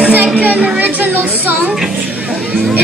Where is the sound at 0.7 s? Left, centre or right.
Right.